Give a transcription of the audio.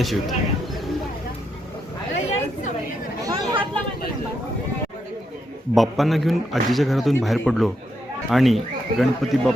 अशी होती. बाप्पांना घेऊन आजीच्या घरातून बाहेर पडलो आणि गणपती बाप्पा.